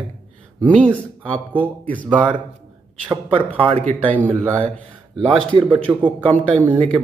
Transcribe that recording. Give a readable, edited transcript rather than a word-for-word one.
Means आपको इस बार छप्पर फाड़ के टाइम मिल रहा है। लास्ट ईयर बच्चों को कम टाइम मिलने के।